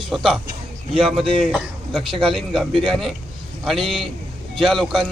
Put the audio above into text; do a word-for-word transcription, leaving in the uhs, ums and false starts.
स्वतः यामध्ये लक्ष घालीन गांभीर्याने आणि ज्या लोकांना.